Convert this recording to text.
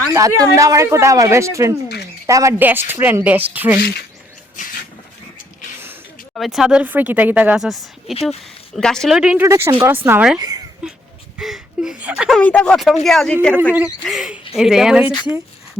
তা তোমরা আমার কোটা আমার বেস্ট ফ্রেন্ড, তা আমার best friend, best friend. তবে ছাদের উপরে কিতা কিতা গাছ আছে, একটু গাছটা একটু ইন্ট্রোডাকশন করস না আমারে। আমি তা প্রথম গিয়ে আজি। এই যে এখানে আছে। হয়েছে।